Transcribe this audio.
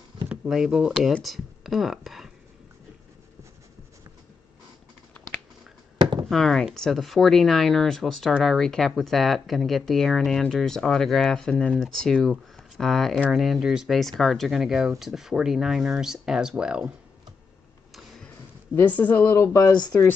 Label it up. All right, so the 49ers, we'll start our recap with that. Going to get the Erin Andrews autograph, and then the two Erin Andrews base cards are going to go to the 49ers as well. This is a little buzz through.